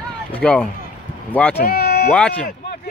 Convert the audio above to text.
Let's go. Watch him. Watch him.